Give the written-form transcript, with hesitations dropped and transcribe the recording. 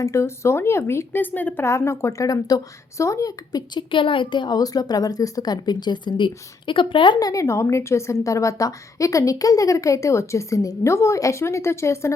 అంటూ సోనియా వీక్నెస్ మీద ప్రేరణ కొట్టడంతో సోనియాకి పిచ్చెక్కేలా అయితే హౌస్లో ప్రవర్తిస్తూ కనిపించేసింది. ఇక ప్రేరణని నామినేట్ చేసిన తర్వాత ఇక నిఖిల్ దగ్గరికి అయితే వచ్చేసింది. నువ్వు యశ్వినితో చేస్తున్న